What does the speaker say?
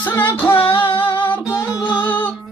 Kar dondu.